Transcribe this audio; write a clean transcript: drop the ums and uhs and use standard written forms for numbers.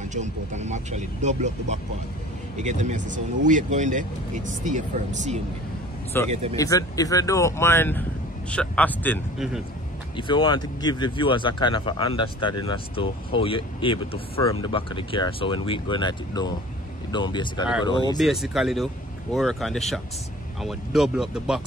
And jump out, and I'm actually double up the back part. You get the message? So when the weight going there, it stay firm, same way. So if you don't mind, Austin, if you want to give the viewers a kind of an understanding as to how you're able to firm the back of the car, so when weight going at it don't basically go down. What we basically do, we work on the shocks and we double up the back.